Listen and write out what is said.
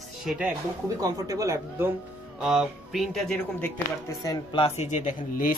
সেটা একদম খুবই কমফোর্টেবল, একদম প্রিন্টটা যেরকম দেখতে পারতেছেন, প্লাস এই যে দেখেন লেস।